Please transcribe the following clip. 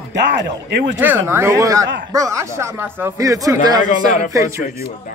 Die though. It was just a Hell no, I ain't die. Bro, I shot myself. He the 2007 Patriots.